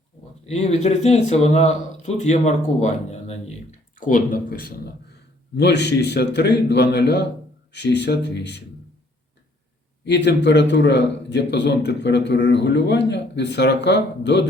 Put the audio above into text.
От. І відрізняється вона, тут є маркування на ній. Код написано 063 2068. І температура, діапазон температури регулювання від 40 до